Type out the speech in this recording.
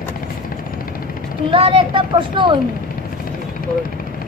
তোমরারে একটা প্রশ্ন কইমু।